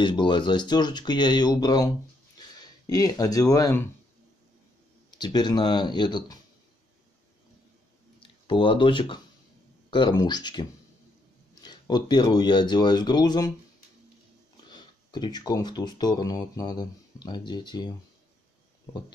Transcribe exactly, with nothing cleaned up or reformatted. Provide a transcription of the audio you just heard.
Здесь была застежечка, я ее убрал. И одеваем теперь на этот поводочек кормушечки. Вот первую я одеваю с грузом. Крючком в ту сторону вот надо одеть ее. Вот.